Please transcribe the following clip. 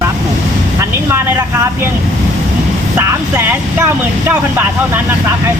ครับผมคันนี้มาในราคาเพียง 399,000 บาทเท่านั้นนะครับใคร